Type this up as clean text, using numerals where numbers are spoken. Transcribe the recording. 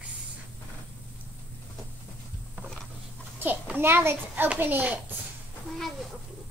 Okay, now let's open it. How do you open it?